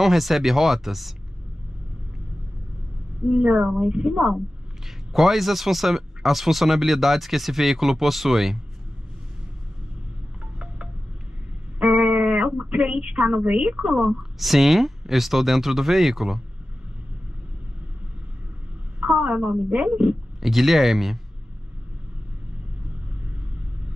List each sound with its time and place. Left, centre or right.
0.0 s speech: centre
3.3 s a woman's voice: centre
4.8 s speech: centre
11.8 s speech: right
14.0 s speech: centre
18.9 s a woman's voice: centre
20.3 s speech: centre